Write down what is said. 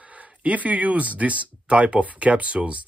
If you use this type of capsules,